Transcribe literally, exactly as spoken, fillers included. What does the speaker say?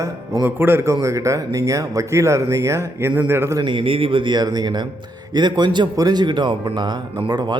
உங்கள் கூட இருக்கவங்க கிட்ட நீங்கள் வக்கீலாக இருந்தீங்க, எந்தெந்த இடத்துல நீங்கள் நீதிபதியாக இருந்தீங்கன்னு இதை கொஞ்சம் புரிஞ்சுக்கிட்டோம் அப்படின்னா நம்மளோட வாழ்.